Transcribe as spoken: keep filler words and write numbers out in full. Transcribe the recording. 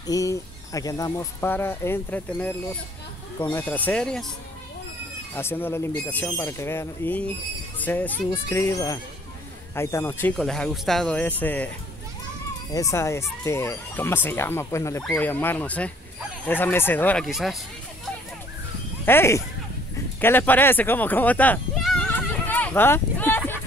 Y aquí andamos para entretenerlos con nuestras series, haciéndole la invitación para que vean y se suscriban. Ahí están los chicos, les ha gustado ese, esa, este, ¿cómo se llama? Pues no le puedo llamar, no sé. Esa mecedora quizás. ¡Hey! ¿Qué les parece? ¿Cómo, cómo está? ¿Va?